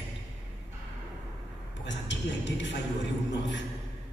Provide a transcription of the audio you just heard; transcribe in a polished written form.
Because until you identify your real north.